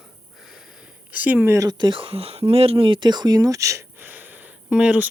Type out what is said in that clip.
Всім миру, тихого, мирної, тихої ночі. Миру.